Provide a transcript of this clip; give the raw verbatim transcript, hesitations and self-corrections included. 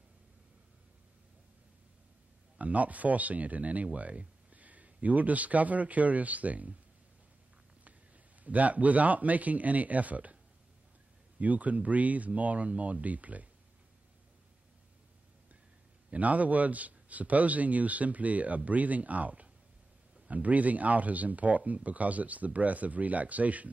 and not forcing it in any way, you will discover a curious thing, that without making any effort, you can breathe more and more deeply. In other words, supposing you simply are breathing out, and breathing out is important because it's the breath of relaxation.